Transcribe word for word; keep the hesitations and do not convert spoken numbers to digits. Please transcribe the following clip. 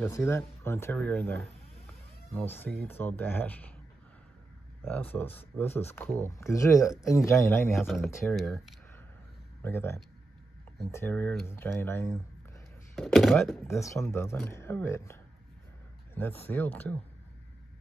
You see that? No interior in there. No seats, no dash. That's a, this is cool. Because usually any Johnny Lightning has an interior. Look at that. Interior is Johnny Lightning. But this one doesn't have it. And that's sealed too.